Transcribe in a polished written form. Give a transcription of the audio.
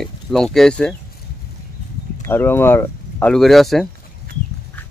লংকে আছে আৰু আমাৰ আলু গাড়ীও আছে।